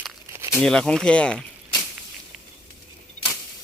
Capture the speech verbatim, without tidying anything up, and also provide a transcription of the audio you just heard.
นี่แหละของแท้